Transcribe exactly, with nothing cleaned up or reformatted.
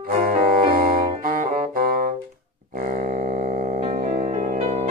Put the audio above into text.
(no speech)